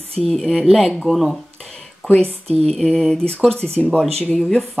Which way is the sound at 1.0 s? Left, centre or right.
Centre.